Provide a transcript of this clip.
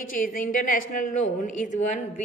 Which is international loan is one.